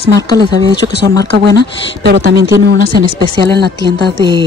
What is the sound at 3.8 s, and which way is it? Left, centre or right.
Music, left.